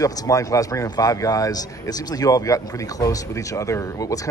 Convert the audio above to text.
The offensive line class bringing in five guys. It seems like you all have gotten pretty close with each other. What's kind